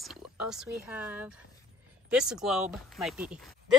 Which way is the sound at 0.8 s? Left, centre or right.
Centre.